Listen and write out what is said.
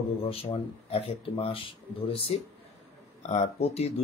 ঘর সমান এক একটি মাস ধরেছি। আর প্রতি 2